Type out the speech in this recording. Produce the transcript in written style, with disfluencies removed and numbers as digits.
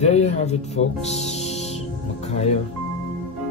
There you have it, folks. Macayo.